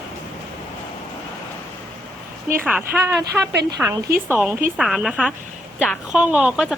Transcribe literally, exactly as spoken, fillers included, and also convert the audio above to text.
นี่ค่ะ ถ้าถ้าเป็นถังที่สองที่สามนะคะ จากข้องอก็จะ